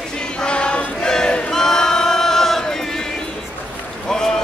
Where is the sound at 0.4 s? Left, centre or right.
Centre.